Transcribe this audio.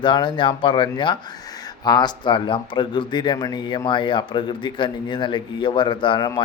ഇതാണ് ഞാൻ പറഞ്ഞ ആ സ്ഥലം. പ്രകൃതി രമണീയമായ, പ്രകൃതി കനിഞ്ഞ് നൽകിയ വരദാനമായ.